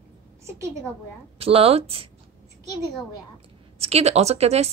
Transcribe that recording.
Squid가 뭐야? Float. Squid가 뭐야? Squid 어저께도 했어.